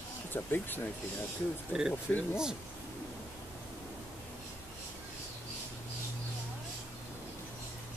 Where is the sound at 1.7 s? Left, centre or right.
Centre.